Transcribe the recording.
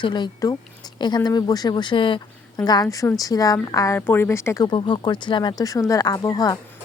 একটু। এখানে আমি বসে বসে গান শুনছিলাম আর পরিবেশটাকে উপভোগ করছিলাম। এত সুন্দর আবহাওয়া।